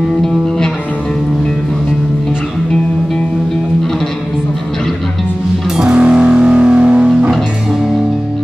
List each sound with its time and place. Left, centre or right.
5.8 s music: centre